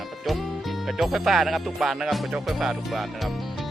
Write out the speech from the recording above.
กระจกไฟฟ้านะครับ ทุกบานนะครับกระจกไฟฟ้าทุกบานนะครับ